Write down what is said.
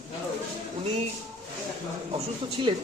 উনি অসুস্থ ছিলেন।